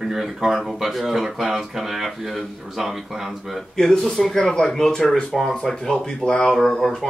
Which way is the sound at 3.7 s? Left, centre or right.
Centre.